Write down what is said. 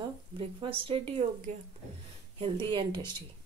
Breakfast ready हो गया, healthy and tasty.